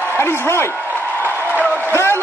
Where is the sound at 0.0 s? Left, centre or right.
Left.